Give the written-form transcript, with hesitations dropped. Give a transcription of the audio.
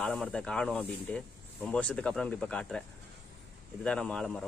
ஆலமரத்தை காணோம் அப்படின்ட்டு ரொம்ப வருஷத்துக்கு அப்புறம் இப்போ காட்டுறேன். இதுதான் நம்ம ஆலமரம்.